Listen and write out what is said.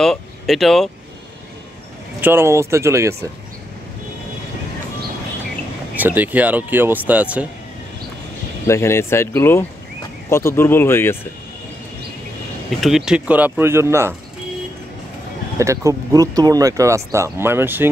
এটাও চরম অবস্থায় চলে গেছে। আচ্ছা, দেখি আরো কি অবস্থা আছে। দেখেন এই সাইডগুলো কত দুর্বল হয়ে গেছে। একটু কি ঠিক করা প্রয়োজন না? এটা খুব গুরুত্বপূর্ণ একটা রাস্তা, ময়মনসিংহ।